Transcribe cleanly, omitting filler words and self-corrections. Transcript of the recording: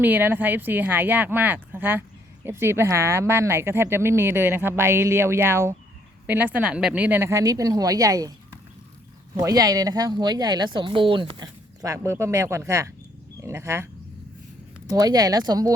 มีแล้วนะคะ FC หายากมากนะคะ FC ไปหาบ้านไหนก็แทบจะไม่มีเลยนะคะ ใบเรียวยาวเป็นลักษณะแบบนี้เลยนะคะ นี่เป็นหัวใหญ่ หัวใหญ่เลยนะคะ หัวใหญ่และสมบูรณ์อ่ะฝากเบอร์ป้าแมวก่อนค่ะนี่นะคะ หัวใหญ่และสมบูรณ์